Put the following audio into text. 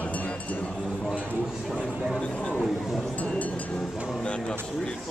Nakapili.